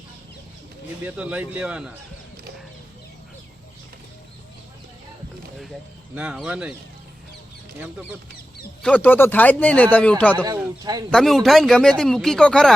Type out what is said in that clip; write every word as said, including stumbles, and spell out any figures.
એ બે તો લઈ જ લેવાના. ના, હવે નહીં, એમ તો પછી. તો તો તો થાય જ નહીં ને. તમે ઉઠાવો તો, તમે ઉઠાઈને ગમે તે મૂકી કહો ખરા.